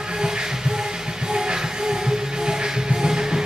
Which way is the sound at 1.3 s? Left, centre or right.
Right.